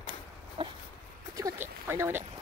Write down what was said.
こっちこっち、おいでおいで。